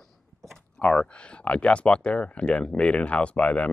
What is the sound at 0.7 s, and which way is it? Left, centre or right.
Speech, left.